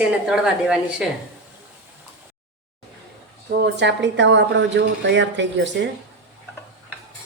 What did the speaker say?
એને તળવા દેવાની છે. તો ચાપડી તાવો આપણો જો તૈયાર થઈ ગયો છે.